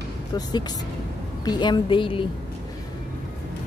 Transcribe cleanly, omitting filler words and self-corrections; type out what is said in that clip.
To 6 p.m. daily.